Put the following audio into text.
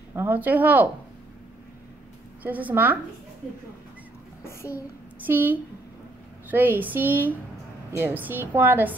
然后最后这是什么？ C。 C，所以 C 有西瓜的。